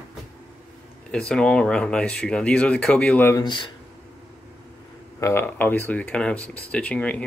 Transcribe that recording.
It's an all-around nice shoe. Now these are the Kobe 11s. Obviously, they kind of have some stitching right here.